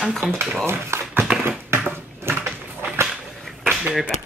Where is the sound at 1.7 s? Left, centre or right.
Right.